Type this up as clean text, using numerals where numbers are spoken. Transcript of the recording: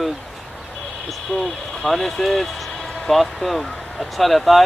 इसको खाने से स्वास्थ्य अच्छा रहता है।